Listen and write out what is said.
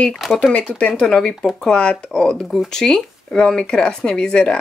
Potom je tu tento nový poklad od Gucci. Veľmi krásne vyzerá.